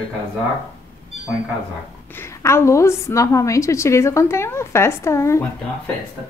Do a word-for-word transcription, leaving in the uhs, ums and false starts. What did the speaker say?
Casaco, põe casaco. A luz normalmente utiliza quando tem uma festa, né? Quando tem uma festa.